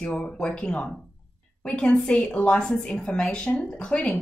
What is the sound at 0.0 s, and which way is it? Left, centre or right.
A woman's voice, centre.